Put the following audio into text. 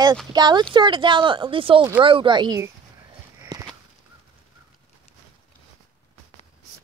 Guys, let's start it down on this old road right here.